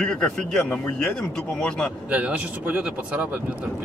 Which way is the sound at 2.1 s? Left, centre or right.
Centre.